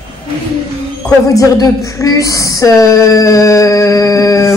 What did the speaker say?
Quoi vous dire de plus?